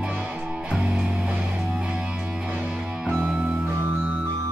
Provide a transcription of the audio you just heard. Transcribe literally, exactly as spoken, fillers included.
(no speech)